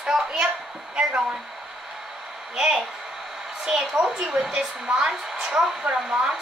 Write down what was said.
Oh, yep, they're going. Yay. See, I told you with this monster truck put a monster.